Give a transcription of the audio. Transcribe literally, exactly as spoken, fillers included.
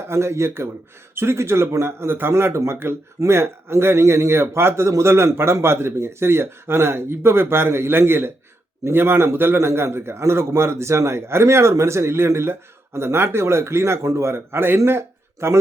அங்கே இயக்க வேணும். சுருக்கி சொல்ல போனால் அந்த தமிழ்நாட்டு மக்கள் உண்மையாக அங்கே நீங்கள் நீங்கள் பார்த்தது முதல்வன் படம் பார்த்துருப்பீங்க, சரியா? ஆனால் இப்போ போய் பாருங்கள், இலங்கையில் நிஜமான முதல்வன் அங்கான் இருக்க அனுரகுமார திசாநாயகர். அருமையான ஒரு மனுஷன், இல்லைன்னு இல்லை. அந்த நாட்டை எவ்வளோ க்ளீனாக கொண்டு வரார். ஆனால் என்ன தமிழ்.